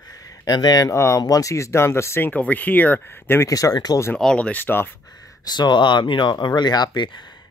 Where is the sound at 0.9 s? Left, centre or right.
Left.